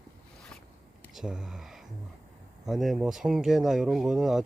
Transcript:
자, 안에 뭐 성게나 이런 거는.